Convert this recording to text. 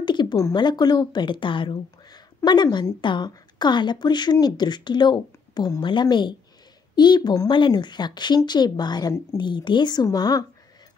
బొమ్మల కొలువు పెడతారు. మనమంతా కాలపురుషుణ్ణి దృష్టిలో బొమ్మలమే. ఈ బొమ్మలను రక్షించే భారం నీదే సుమా.